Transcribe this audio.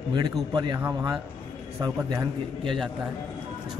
मेड़ के ऊपर यहाँ वहाँ शव का दहन किया जाता है। इसको।